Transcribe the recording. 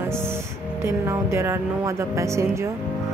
Till now there are no other passenger.